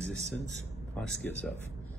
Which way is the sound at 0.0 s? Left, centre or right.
Centre.